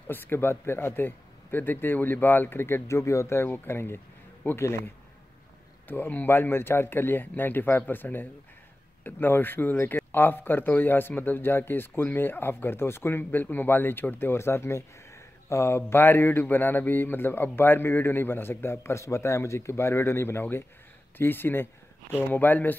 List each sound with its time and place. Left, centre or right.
0.1 s speech: left
5.9 s speech: left